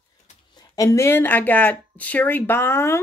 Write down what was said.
And then I got Cherry Bomb.